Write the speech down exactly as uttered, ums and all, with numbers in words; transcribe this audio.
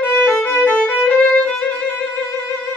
(no speech)